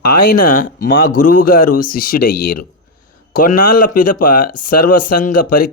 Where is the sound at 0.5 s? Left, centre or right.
Left.